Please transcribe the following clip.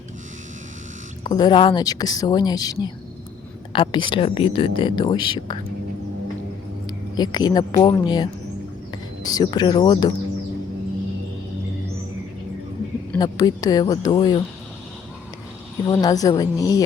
Коли раночки сонячні, а після обіду йде дощик, який наповнює всю природу, напитує водою, і вона зеленіє.